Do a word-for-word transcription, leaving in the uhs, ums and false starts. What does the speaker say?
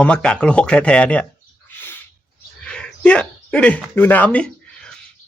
มากักโรคแท้ๆเนี่ย เนี่ยดูดิดูน้ำนี่